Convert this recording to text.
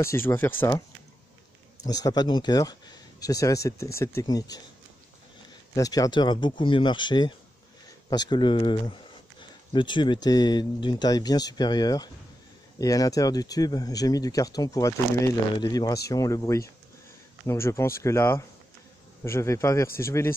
Si je dois faire ça, ce ne sera pas de mon cœur, j'essaierai cette technique. L'aspirateur a beaucoup mieux marché parce que le tube était d'une taille bien supérieure et à l'intérieur du tube, j'ai mis du carton pour atténuer les vibrations, le bruit. Donc je pense que là, je vais pas verser, je vais laisser.